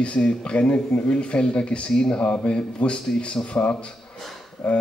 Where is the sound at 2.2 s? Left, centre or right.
Left.